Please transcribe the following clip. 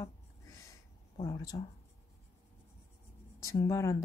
뭐라 그러죠? 증발한다.